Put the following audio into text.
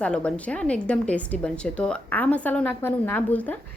મસાલો બનશે અને એકદમ ટેસ્ટી બનશે. તો આ મસાલો નાખવાનું ના ભૂલતા.